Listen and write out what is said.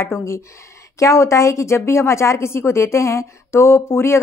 बांटूंगी। क्या होता है कि जब भी हम अचार किसी को देते हैं तो पूरी अगर